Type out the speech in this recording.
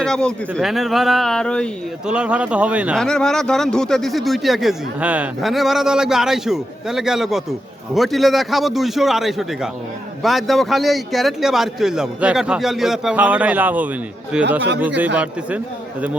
টাকা বলতেছে। ভ্যানের ভাড়া আর ওই তোলার ভাড়া তো হবেই না। ভ্যানের ভাড়া ধরেন ধুতে দিছি 2 টাকা কেজি, হ্যাঁ। ভ্যানের ভাড়া দেওয়া লাগবে 250, তাহলে গেল কত? হোটেলে দেখাবো 200 250 টাকা, বাদ যাবো খালি এই ক্যারেট নিয়ে বাড়ি চলে যাবো, টাকা টুকিয়া নিয়ে যাবো, খাওয়াটাই লাভ হবে না। প্রিয় দর্শক বুঝতেই পারতেছেন যে।